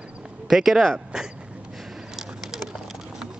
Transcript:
Pick it up.